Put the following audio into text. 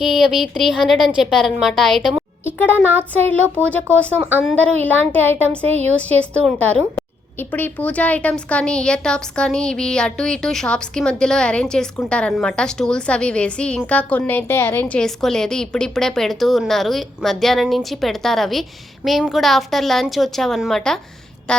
అవి 300 అని చెప్పారనమాట ఐటమ్. ఇక్కడ నార్త్ సైడ్లో పూజ కోసం అందరూ ఇలాంటి ఐటమ్సే యూస్ చేస్తూ ఉంటారు. ఇప్పుడు ఈ పూజ ఐటమ్స్ కానీ ఇయర్ టాప్స్ కానీ ఇవి అటు ఇటు షాప్స్కి మధ్యలో అరేంజ్ చేసుకుంటారనమాట. స్టూల్స్ అవి వేసి. ఇంకా కొన్ని అయితే అరేంజ్ చేసుకోలేదు, ఇప్పుడిప్పుడే పెడుతూ ఉన్నారు. మధ్యాహ్నం నుంచి పెడతారు అవి. మేము కూడా ఆఫ్టర్ లంచ్ వచ్చామన్నమాట.